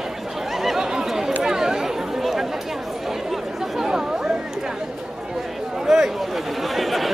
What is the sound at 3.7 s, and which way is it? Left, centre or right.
Chatter, centre.